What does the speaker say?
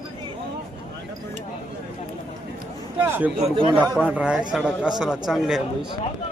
शेपूट गोंडा पांढरा आहे, सडक असाला चांगली आहे म्हैस.